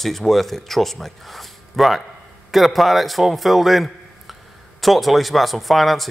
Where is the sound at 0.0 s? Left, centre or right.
Centre.